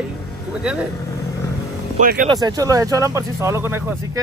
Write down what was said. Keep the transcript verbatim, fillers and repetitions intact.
¿Sí me entiendes? Pues es que los hechos, los hechos hablan por sí solos, conejo, así que...